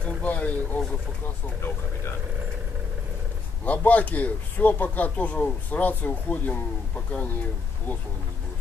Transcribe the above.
Stand by on the forecastle. No, copy that. На баке все пока тоже с рации уходим, пока не лосу не сбросим.